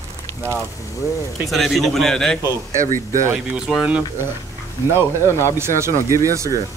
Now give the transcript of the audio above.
Nah, for real. So they be hooping every day? Every day. Oh, you be with swerving them? No, hell no. I be seeing shit on Gibby Instagram.